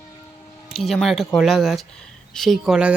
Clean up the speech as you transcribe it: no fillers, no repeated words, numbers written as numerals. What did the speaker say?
এই যে আমার একটা কলা গাছ, সেই কলা।